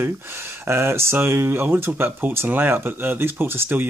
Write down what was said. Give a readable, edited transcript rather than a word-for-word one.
So I've already talked about ports and layout, but these ports are still